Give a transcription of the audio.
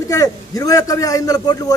21,500 కోట్లు.